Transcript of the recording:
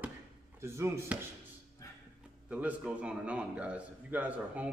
The Zoom sessions. The list goes on and on, guys. If you guys are home